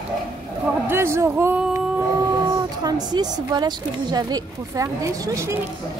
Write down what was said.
Pour 2,36 €, voilà ce que vous avez pour faire des sushis.